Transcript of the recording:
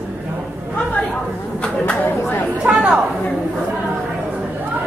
Come on, buddy. Tunnel.